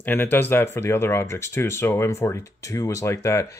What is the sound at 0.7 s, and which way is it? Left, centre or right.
Speech, left.